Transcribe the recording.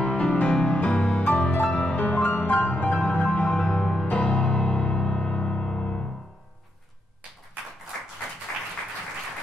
(no speech)